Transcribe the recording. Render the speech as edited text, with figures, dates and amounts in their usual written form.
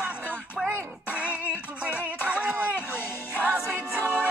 The way we do it, do it. 'Cause we do.